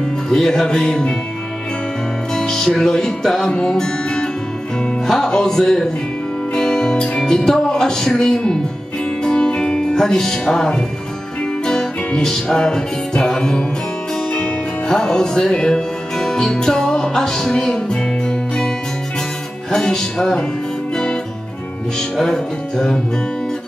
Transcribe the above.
יהבים שלא איתנו העוזב, איתו אשלים, הנשאר נשאר איתנו, העוזב איתו אשלים, הנשאר נשאר איתנו.